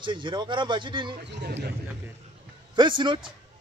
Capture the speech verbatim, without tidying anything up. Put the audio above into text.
Chenjera wakaramba achidini? Vhesi inoti.